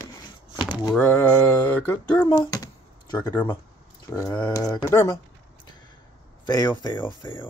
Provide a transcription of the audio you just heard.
Trachederma. Trachederma. Trachederma. Fail, fail, fail.